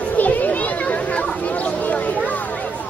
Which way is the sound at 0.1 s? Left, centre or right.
Left.